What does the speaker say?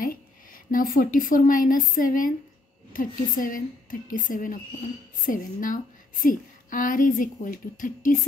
Now 44 minus 7, 37, 37 upon 7. Now see, R is equal to 37.